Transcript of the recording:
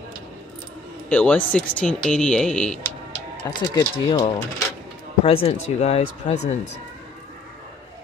It was $16.88. That's a good deal. Presents, you guys, presents.